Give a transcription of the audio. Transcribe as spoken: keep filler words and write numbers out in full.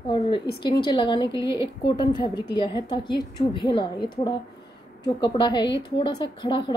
और इसके नीचे लगाने के लिए एक कॉटन फैब्रिक लिया है ताकि ये चुभे ना। ये थोड़ा जो कपड़ा है ये थोड़ा सा खड़ा खड़ा।